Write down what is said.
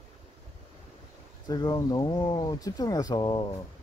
지금 너무 집중해서.